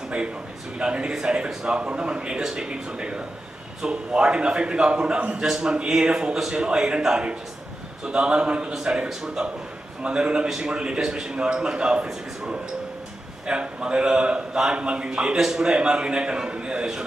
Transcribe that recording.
Pipe ఉంటాయి. So వీటన్నిటికీ side effects రాకుండా మనకి లేటెస్ట్ టెక్నిక్స్ ఉంటాయి కదా, సో వాటిని అఫెక్ట్ కాకుండా జస్ట్ మనకి ఏ ఏరియా ఫోకస్ చేయాలో ఆ ఏరియాని టార్గెట్ చేస్తాం. సో దానివల్ల మనకి కొంచెం సైడ్ ఎఫెక్ట్స్ కూడా తక్కువ ఉంటాయి. సో మన దగ్గర ఉన్న మెషిన్ కూడా లేటెస్ట్ మెషిన్ కాబట్టి మనకి ఆ ఫెసిలిటీస్ కూడా ఉంటాయి. మన దగ్గర దానికి మనకి లేటెస్ట్ కూడా ఎంఆర్ లినాక్ అని ఉంటుంది, అది యశోద.